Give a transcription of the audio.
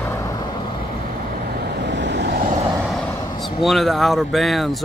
It's one of the outer bands.